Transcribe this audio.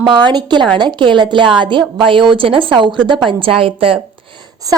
മാണിക്കലാണ് കേരളത്തിലെ ആദ്യ വയോജന സൗഹൃദ പഞ്ചായത്ത്.